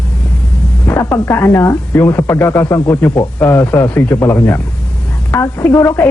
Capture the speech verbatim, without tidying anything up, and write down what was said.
Sa pagkaano? Yung sa pagkakasangkot niyo po ah, sa Siege of Malacanang. Ah, siguro.